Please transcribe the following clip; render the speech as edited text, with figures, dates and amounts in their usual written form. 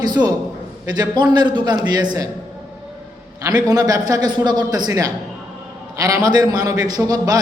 কিছু এই যে পণ্যের দোকান দিয়েছে। আমি কোনো ব্যবসাকে ছোট করতেছি না। আর আমাদের মানবিক শওকত ভাই।